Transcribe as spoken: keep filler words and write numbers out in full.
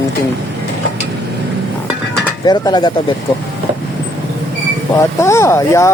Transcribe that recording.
Pero talaga to bet ko. Pata, ya.